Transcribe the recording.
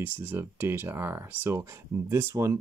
Pieces of data are. So this one